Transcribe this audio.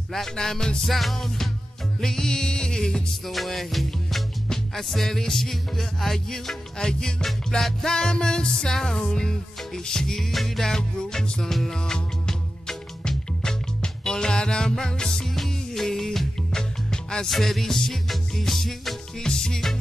Black Diamond Sound leads the way. I said it's you, are you, are you? Black Diamond Sound, it's you that rules the law. Oh Lord have mercy. I said it's you, it's you, it's you.